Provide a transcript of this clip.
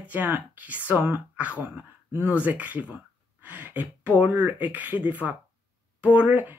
Chrétiens qui sommes à Rome, nous écrivons. Et Paul écrit des fois Paul.